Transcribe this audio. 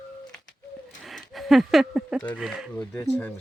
তাই রোদে।